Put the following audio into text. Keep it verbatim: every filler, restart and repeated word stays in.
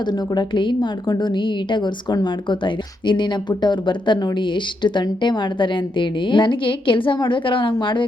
ಅದನ್ನು ಕೂಡ ಕ್ಲೀನ್ ಮಾಡಿಕೊಂಡು ನೀಟಾಗಿ ಒರೆಸ್ಕೊಂಡು ಮಾಡ್ಕೋತಾ ಇದ್ದೆ. ಇಲ್ಲಿ ನಮ್ಮ ಪುಟ್ಟವ್ರು ಬರ್ತಾರೆ ನೋಡಿ, ಎಷ್ಟು ತಂಟೆ ಮಾಡ್ತಾರೆ ಅಂತೇಳಿ. ನನಗೆ ಕೆಲಸ ಮಾಡ್ಬೇಕಾದ್ರೆ ನಂಗೆ ಮಾಡ್ಬೇಕು.